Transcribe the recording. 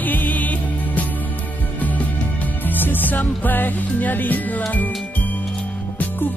Sesampainya di laut, ku